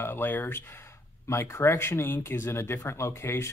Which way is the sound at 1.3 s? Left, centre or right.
Left.